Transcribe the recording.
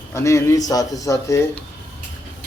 અને એની સાથે સાથે.